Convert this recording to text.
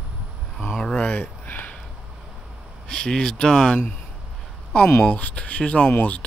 All right, she's done. Almost. She's almost